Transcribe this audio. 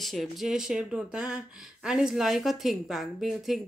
J shaped होता है and is like a thick bag. Thick.